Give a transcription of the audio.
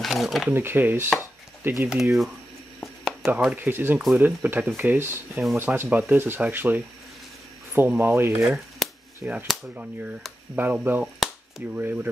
When you open the case, they give you the hard case is included, protective case, and what's nice about this is actually full MOLLE here. So you can actually put it on your battle belt, your rig, whatever.